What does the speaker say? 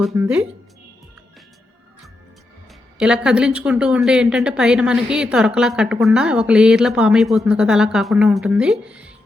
ఇలా కదిలించుకుంటూ ఉండే ఏంటంటే పైన మనకి తొరకలా కట్టకుండా ఒక లేయర్లో పామ్ అయిపోతుంది కదా, అలా కాకుండా ఉంటుంది.